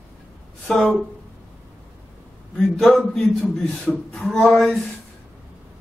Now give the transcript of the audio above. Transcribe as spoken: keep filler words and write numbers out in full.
So we don't need to be surprised.